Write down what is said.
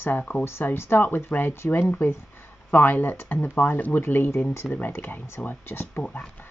Circle. So start with red, you end with violet, and the violet would lead into the red again. So I've just brought that.